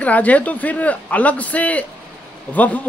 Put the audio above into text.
राज है तो फिर अलग से वक्फ।